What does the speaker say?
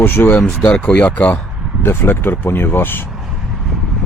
Użyłem z Darkojaka deflektor, ponieważ